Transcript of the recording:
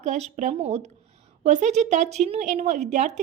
ಆಕಾಶ್, ಪ್ರಮೋದ್, ಹೊಸಜಿತ, ಚಿನ್ನು ಎನ್ನುವ ವಿದ್ಯಾರ್ಥಿ.